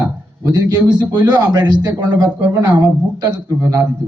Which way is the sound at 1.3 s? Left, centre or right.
Right.